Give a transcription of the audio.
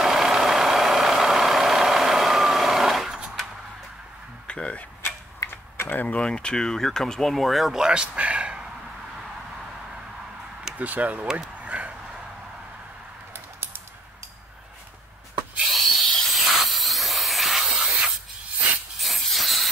Okay, I am going to, here comes one more air blast. Get this out of the way.